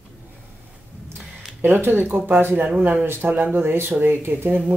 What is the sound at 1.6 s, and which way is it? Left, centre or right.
Speech, right.